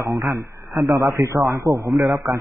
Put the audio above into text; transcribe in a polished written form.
ของท่านท่านต้องรับผิดชอบให้พวกผมได้รับการ